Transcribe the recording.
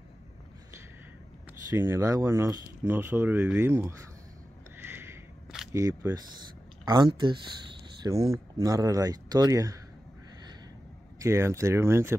Sin el agua no sobrevivimos. Y pues antes, según narra la historia, que anteriormente